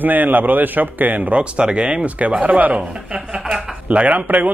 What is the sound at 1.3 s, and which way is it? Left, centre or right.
Speech, right.